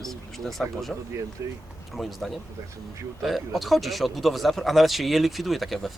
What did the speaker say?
Już ten sam poziom, moim zdaniem. Odchodzi się od budowy zapór, a nawet się je likwiduje, tak jak we